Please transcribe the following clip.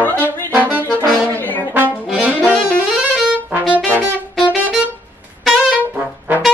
Ready, ready, ready.